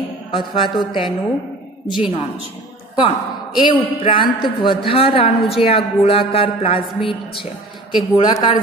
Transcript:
અથવા તો તેનું જીનોમ છે. પણ એ ઉપરાંત વધારાનું જે આ ગોળાકાર પ્લાઝમિડ છે કે ગોળાકાર.